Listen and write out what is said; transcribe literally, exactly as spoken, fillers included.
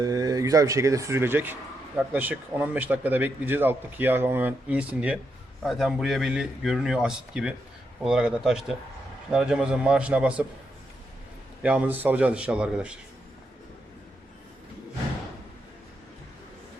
Güzel bir şekilde süzülecek. Yaklaşık on on beş dakikada bekleyeceğiz alttaki yağ tamamen insin diye. Zaten buraya belli görünüyor asit gibi olarak da taştı. Şimdi aracımızın marşına basıp yağımızı salacağız inşallah arkadaşlar.